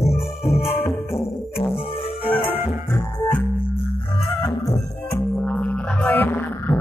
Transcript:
Goyang.